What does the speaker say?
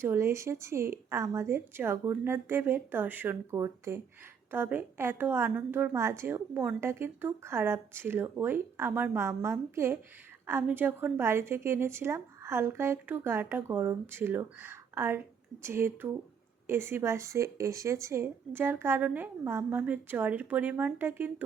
চলে এসেছি আমাদের জগন্নাথ দেবের দর্শন করতে। তবে এত আনন্দর মাঝেও মনটা কিন্তু খারাপ ছিল। ওই আমার মাম্মামকে আমি যখন বাড়ি থেকে এনেছিলাম হালকা একটু গাটা গরম ছিল, আর যেহেতু এসি বাসে এসেছে যার কারণে মাম্মামের জ্বরের পরিমাণটা কিন্তু।